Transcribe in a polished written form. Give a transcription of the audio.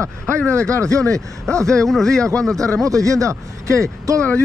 Hay unas declaraciones hace unos días cuando el terremoto diciendo que toda la ayuda.